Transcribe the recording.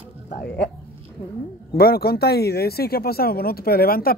Está bien. Bueno, contá y decí qué ha pasado, no te puedes levantar.